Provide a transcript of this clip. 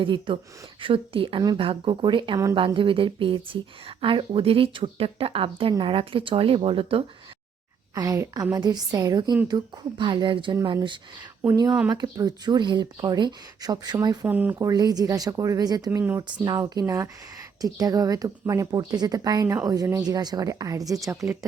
দিত। সত্যি আমি ভাগ্য করে এমন বান্ধবীদের পেয়েছি। আর ওদের এই ছোট্ট একটা আবদার না রাখলে চলে বলো তো? আর আমাদের স্যারও কিন্তু খুব ভালো একজন মানুষ, উনিও আমাকে প্রচুর হেল্প করে। সব সময় ফোন করলেই জিজ্ঞাসা করবে যে তুমি নোটস নাও কি না, ঠিকঠাকভাবে তো মানে পড়তে যেতে পারি না, ওই জন্যই জিজ্ঞাসা করে। আর যে চকলেটটা।